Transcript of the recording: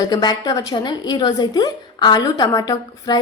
Welcome back to our channel. ఈ రోజైతే ఆలు టమాటో ఫ్రై.